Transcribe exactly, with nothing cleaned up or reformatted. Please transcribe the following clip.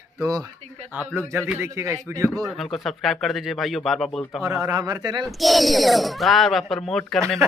तो आप लोग जल्दी देखिएगा इस वीडियो को। चैनल को सब्सक्राइब कर दीजिए भाइयों, बार बार बोलता हूँ और और हमारे चैनल बार बार प्रमोट करने में।